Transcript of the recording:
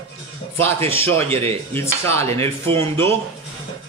Fate sciogliere il sale nel fondo.